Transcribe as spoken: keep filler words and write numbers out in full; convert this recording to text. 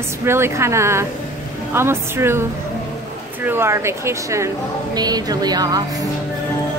This really kind of almost threw, threw our vacation majorly off.